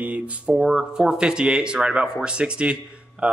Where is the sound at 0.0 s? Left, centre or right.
Right.